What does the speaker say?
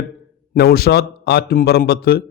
Naushad Attumparambath,